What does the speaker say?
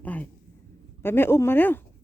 ไปแม่อุ้มมาเร็ว